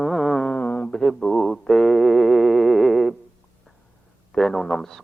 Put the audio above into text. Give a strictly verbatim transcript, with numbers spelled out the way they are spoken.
وبھوتے۔ تینوں نمسکار۔